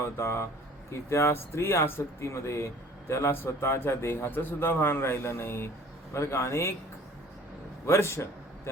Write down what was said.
होता की त्या स्त्री आसक्तीमध्ये त्याला स्वतःच्या देहाचं सुद्धा भान राहिलं नाही, बरं का. अनेक वर्ष.